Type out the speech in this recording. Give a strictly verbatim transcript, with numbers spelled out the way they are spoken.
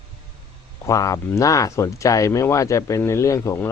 ความน่าสนใจไม่ว่าจะเป็นในเรื่องของ